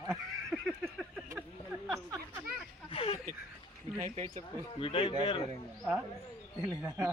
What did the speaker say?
మిఠాయి పేరు చెప్పు. మిఠాయి పేరు. తెలీదా?